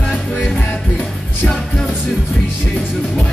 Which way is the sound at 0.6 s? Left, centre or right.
Left.